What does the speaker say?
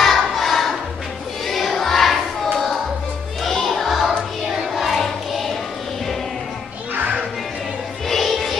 Welcome to our school. We hope you like it here.